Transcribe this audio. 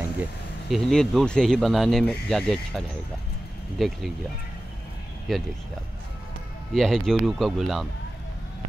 इसलिए दूर से ही बनाने में ज़्यादा अच्छा रहेगा। देख लीजिए आप, यह देखिए आप, यह है जोरू का गुलाम।